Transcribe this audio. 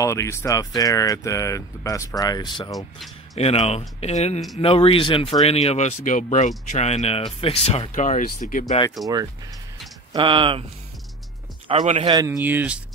Quality stuff there at the best price. So, you know, and no reason for any of us to go broke trying to fix our cars to get back to work. I went ahead and used